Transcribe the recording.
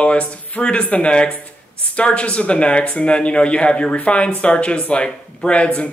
Lowest, fruit is the next, starches are the next, and then you have your refined starches like breads and